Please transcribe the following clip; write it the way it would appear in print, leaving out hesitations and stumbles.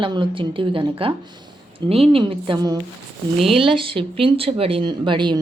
తింటివి గనక నీ నిమిత్తము నేల శపించబడి.